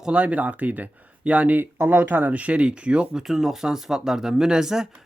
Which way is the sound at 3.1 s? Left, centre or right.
Centre.